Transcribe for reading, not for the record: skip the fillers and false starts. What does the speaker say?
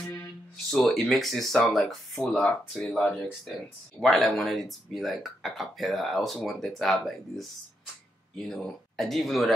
So it makes it sound like fuller to a large extent. While I wanted it to be like a cappella, I also wanted to have like this, you know, I didn't even know.